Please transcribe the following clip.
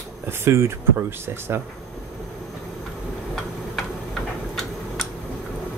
A food processor.